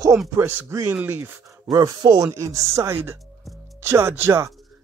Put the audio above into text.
Compressed green leaf were found inside. Jaja.